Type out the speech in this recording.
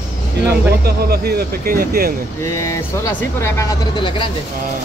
¿Y la langosta solo así de pequeña tiene? Solo así, pero ya me van a traer de la grande. Ah.